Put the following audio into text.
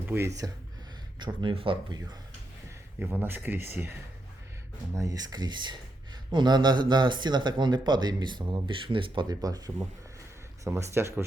Фарбується чорною фарбою. І вона скрізь є. Вона є скрізь. Ну, на стінах так воно не падає міцно, воно більш вниз падає, бачимо. Сама стяжка.